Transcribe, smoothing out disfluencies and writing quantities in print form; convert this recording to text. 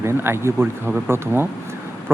IQ পরীক্ষা হবে প্রথম।